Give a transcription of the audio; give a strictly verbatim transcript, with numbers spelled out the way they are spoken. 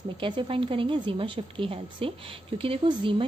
में। कैसे फाइंड करेंगे? जीमर शिफ्ट की हेल्प से, क्योंकि देखो जीमर।